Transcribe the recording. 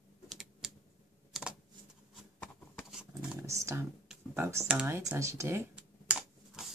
And I'm going to stamp both sides as you do.